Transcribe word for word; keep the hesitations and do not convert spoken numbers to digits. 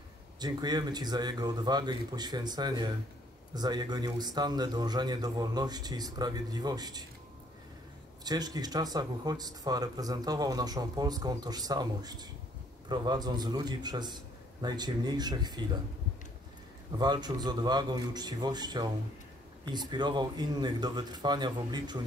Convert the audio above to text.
Dziękujemy Ci za jego odwagę i poświęcenie, za jego nieustanne dążenie do wolności i sprawiedliwości. W ciężkich czasach uchodźstwa reprezentował naszą polską tożsamość, prowadząc ludzi przez najciemniejsze chwile. Walczył z odwagą i uczciwością, inspirował innych do wytrwania w obliczu